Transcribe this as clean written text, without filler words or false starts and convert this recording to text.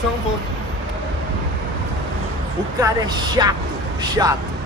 Só um pouco. O cara é chato, chato.